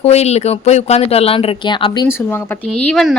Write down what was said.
கோயிலுக்கு போய் உட்காந்துட்டு வரலான்னு இருக்கேன் அப்படின்னு சொல்லுவாங்க பார்த்தீங்க. ஈவன்.